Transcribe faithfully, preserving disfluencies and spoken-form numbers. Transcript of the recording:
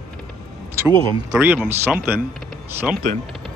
Two of them, three of them, something, something.